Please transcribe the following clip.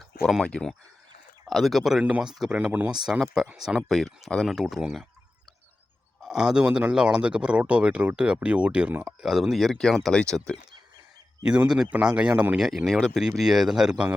உரமாக்கிடுவோம். அதுக்கப்புறம் 2 மாதத்துக்கு அப்புறம் என்ன பண்ணுவோம், சணப்பயிர் அதை நட்டு விட்ருவோங்க. அது வந்து நல்லா வளர்ந்ததுக்கப்புறம் ரோட்டோவேட்டர் விட்டு அப்படியே ஓட்டிடணும். அது வந்து இயற்கையான தலைச்சத்து. இது வந்து இப்போ நான் கையாண்ட முடியுங்க. என்னையோட பெரிய பெரிய இதெல்லாம் இருப்பாங்க.